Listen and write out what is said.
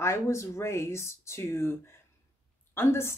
I was raised to understand.